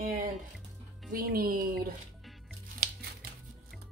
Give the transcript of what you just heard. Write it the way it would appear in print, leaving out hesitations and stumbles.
And we need